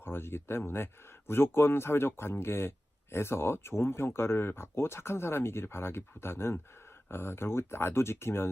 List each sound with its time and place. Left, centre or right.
0.0 s speech: left